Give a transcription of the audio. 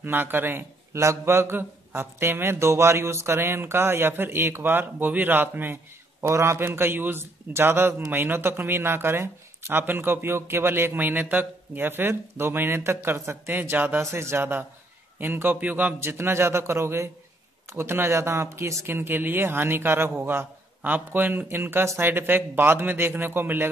ना करें। लगभग हफ्ते में 2 बार यूज़ करें इनका, या फिर एक बार, वो भी रात में। और आप इनका यूज़ ज़्यादा महीनों तक भी ना करें। आप इनका उपयोग केवल 1 महीने तक या फिर 2 महीने तक कर सकते हैं ज़्यादा से ज़्यादा। इनका उपयोग आप जितना ज़्यादा करोगे उतना ज़्यादा आपकी स्किन के लिए हानिकारक होगा। आपको इनका साइड इफ़ेक्ट बाद में देखने को मिलेगा।